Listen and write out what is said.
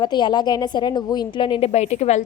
ఎలాగైనా సరే నువ్వు ఇంట్లో నుండి బయటికి వెళ్తావు.